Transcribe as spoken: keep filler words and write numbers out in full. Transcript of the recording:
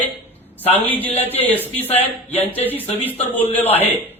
सांगली जिल्ह्याचे S P साहेब यांच्याशी सविस्तर बोललेलो आहे.